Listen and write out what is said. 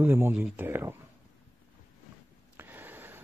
Del mondo intero.